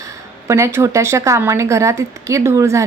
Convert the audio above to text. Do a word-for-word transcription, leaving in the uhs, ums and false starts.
पण या छोट्याशा कामाने घरात इतकी धूळ झाली.